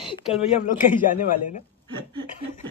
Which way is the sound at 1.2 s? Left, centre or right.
Left.